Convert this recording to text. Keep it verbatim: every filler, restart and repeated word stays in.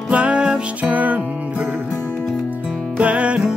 Life's turned her that.